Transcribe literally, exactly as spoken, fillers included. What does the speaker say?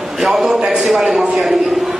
या तो टैक्सी वाले माफिया नहीं है।